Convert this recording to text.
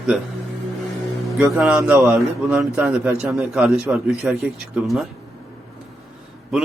Gökhan abi de vardı. Bunların bir tane de perçemli kardeşi vardı. Üç erkek çıktı bunlar. Bunu